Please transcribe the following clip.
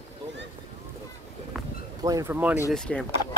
Playing for money this game.